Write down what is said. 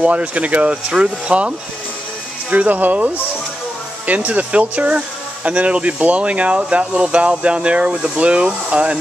Water's going to go through the pump, through the hose, into the filter, and then it'll be blowing out that little valve down there with the blue, and